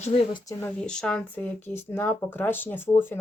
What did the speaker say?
Можливості нові, шанси якісь на покращення свого фінансового.